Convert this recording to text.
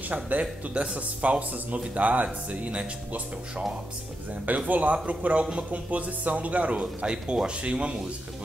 Adepto dessas falsas novidades aí, né? Tipo Gospel Chops, por exemplo. Aí eu vou lá procurar alguma composição do garoto. Aí, pô, achei uma música.